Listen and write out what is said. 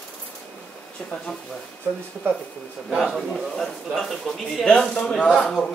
Ce facem cu ea? S-a discutat în comisie. Da, s-a discutat în comisie. Îi dăm sau nu? Da.